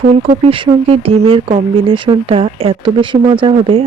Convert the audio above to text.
ফুলকপির সঙ্গে ডিমের কম্বিনেশনটা এত বেশি মজা হবে।